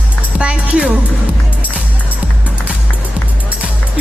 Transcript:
Thank you.